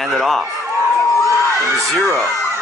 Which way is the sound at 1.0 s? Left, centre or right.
Left.